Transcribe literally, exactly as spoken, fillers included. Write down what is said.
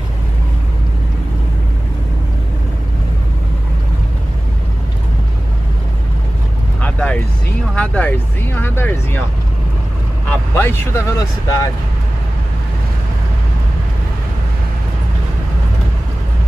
Radarzinho, radarzinho, radarzinho, ó. Abaixo da velocidade.